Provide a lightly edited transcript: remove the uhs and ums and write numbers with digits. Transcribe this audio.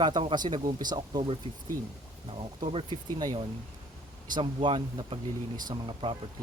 Kontrata ko kasi nag-uumpisa October 15. Now, October 15 na yon, isang buwan na paglilinis sa mga property.